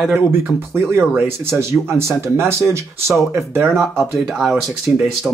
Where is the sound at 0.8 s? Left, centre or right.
Right.